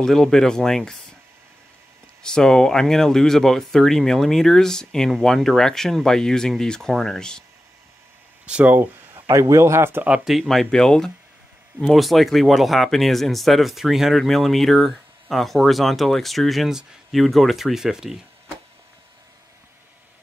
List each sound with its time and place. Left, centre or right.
0.0 s speech: centre
2.2 s speech: centre
8.5 s speech: centre
9.1 s a man's voice: right
10.0 s speech: centre
10.3 s speech: centre